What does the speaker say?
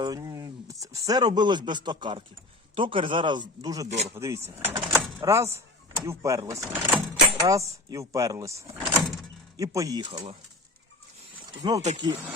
Все робилось без токарки. Токар зараз дуже дорого. Дивіться. Раз — і вперлось. Раз — і вперлось. І поїхало. Знов таки.